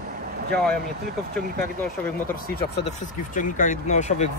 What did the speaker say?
Działają nie tylko w ciągnikach jednoosiowych Motor Sich, a przede wszystkim w ciągnikach jednoosiowych.